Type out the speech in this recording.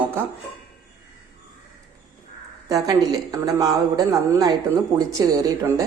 നോക്കാം. ഇതാ കണ്ടില്ലേ, നമ്മുടെ മാവ് ഇവിടെ നന്നായിട്ടൊന്ന് പുളിച്ച് കയറിയിട്ടുണ്ട്.